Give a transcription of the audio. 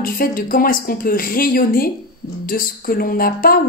Du fait de comment est-ce qu'on peut rayonner de ce que l'on n'a pas.